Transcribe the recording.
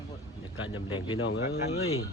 บรรยากาศยามแลงพี่น้องเอ้ย